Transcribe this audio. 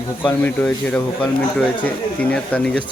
Vocal meet রয়েছে, এটা vocal meet রয়েছে তিনের তার নিজস্ব।